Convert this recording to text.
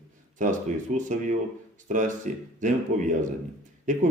Царство Ісуса в Його страсті взаємопов'язані. Яку